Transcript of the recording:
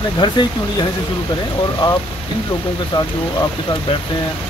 अपने घर से ही क्यों नहीं, यहीं से शुरू करें। और आप इन लोगों के साथ जो आपके साथ बैठते हैं।